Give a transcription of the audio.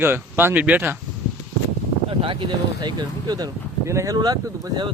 5 minute બેઠા. થાકી જાય બહુ સાયકલ. શું કેવું તારું? તેને હેલું લાગતું હતું, પછી હવે.